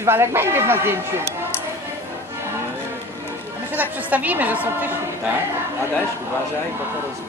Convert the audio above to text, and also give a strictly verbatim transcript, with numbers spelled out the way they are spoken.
Walek, będziesz na zdjęciu. My się tak przedstawimy, że sołtysi. Tak, Adaś, uważaj, bo to roz...